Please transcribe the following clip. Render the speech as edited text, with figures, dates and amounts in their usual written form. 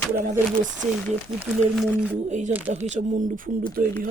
আমাদের বসছে এই যে পুতুলের মুন্ডু, এই সব দেখো, এইসব মুন্ডু ফুন্ডু তৈরি হয়।